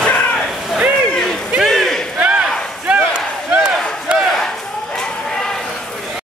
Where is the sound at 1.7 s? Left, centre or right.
Centre.